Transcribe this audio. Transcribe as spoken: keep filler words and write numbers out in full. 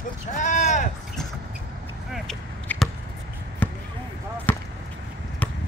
Good pass.